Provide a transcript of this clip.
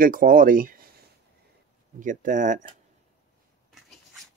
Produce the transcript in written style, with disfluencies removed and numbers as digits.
Good quality. Get that.